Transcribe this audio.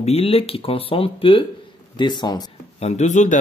Qui consomme peu d'essence. غندوزو.